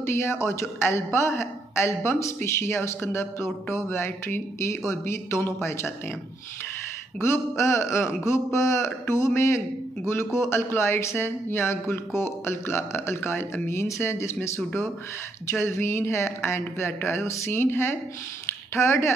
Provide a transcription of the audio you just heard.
होती है और जो एल्बम स्पीशी है उसके अंदर प्रोटोवाइट्रिन ए और बी दोनों पाए जाते हैं। ग्रुप 2 में ग्लूको अल्कलॉइड्स हैं या ग्लूको अल्काइल अमीन्स हैं, जिसमें सूडो जर्वीन है एंड वेटारोसिन है। थर्ड है।